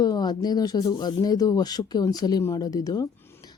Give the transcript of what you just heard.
15 ವರ್ಷ, 15 ವರ್ಷಕ್ಕೆ ಒಂದ್ಸಲಿ ಮಾಡೋದಿದು.